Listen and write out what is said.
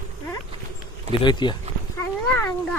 ಬಿದ್ದೋಯ್ತೀಯ. ಅಲ್ಲ, ಹಂಗ.